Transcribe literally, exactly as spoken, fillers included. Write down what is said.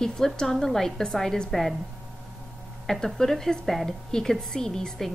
He flipped on the light beside his bed. At the foot of his bed, he could see these things.